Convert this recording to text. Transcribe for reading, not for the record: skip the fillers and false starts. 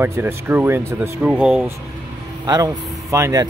Want you to screw into the screw holes. I don't find that